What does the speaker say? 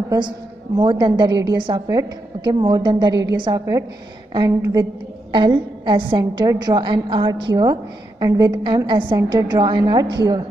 Compass more than the radius of it, okay, more than the radius of it, and with L as center draw an arc here, and with M as center draw an arc here.